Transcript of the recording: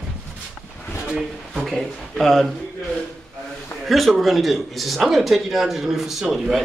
Okay. Here's what we're going to do. He says, I'm going to take you down to the new facility, right?